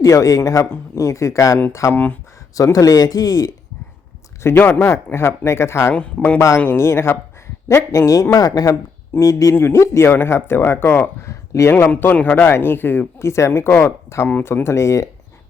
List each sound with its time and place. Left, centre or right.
0.0 s speech: left
1.9 s speech: left
2.7 s speech: left
4.4 s speech: left
5.9 s speech: centre
6.7 s speech: left
9.1 s speech: left
11.7 s speech: left